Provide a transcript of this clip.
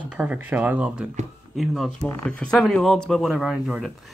A perfect show. I loved it. Even though it's mostly for 7-year-olds, but whatever, I enjoyed it.